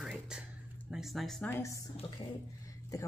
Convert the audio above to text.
All right, nice, nice, nice. Okay, I think I